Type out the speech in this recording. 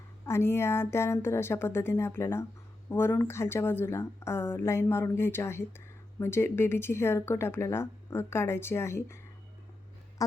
आणि त्यानंतर अशा पद्धतीने आपल्याला वरून खालच्या बाजूला लाईन मारून घ्यायच्या आहेत, म्हणजे बेबीची हेअरकट आपल्याला काढायची आहे.